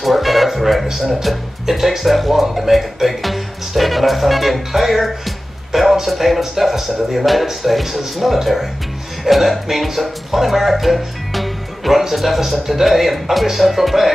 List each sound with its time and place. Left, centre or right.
0.0 s music: centre
0.8 s speech: centre